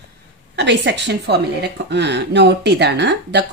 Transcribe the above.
അപ്പോൾ ഈ section ഫോർമുലയുടെ not ഇതാണ്. The